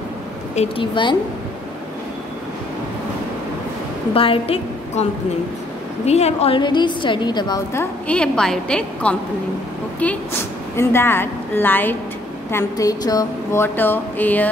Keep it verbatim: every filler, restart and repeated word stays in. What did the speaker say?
eighty-one. Biotic components. We have already studied about the abiotic component. Okay, in that light, temperature, water, air.